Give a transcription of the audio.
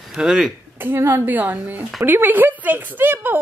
Hey. Can you not be on me? What do you make a sex tape?